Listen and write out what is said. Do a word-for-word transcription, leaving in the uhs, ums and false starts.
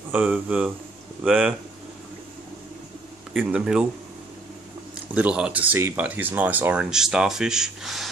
Over there in the middle. A little hard to see, but he's a nice orange starfish.